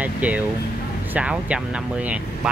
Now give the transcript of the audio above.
3.650.000.